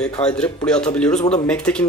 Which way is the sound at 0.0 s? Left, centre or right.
Centre.